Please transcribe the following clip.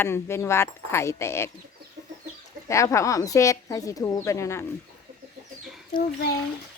เป็นหวัดไข่แตก ไปเอาผ้าอ้อมเช็ด ไผสิถูไปแนวนั้น ถูไป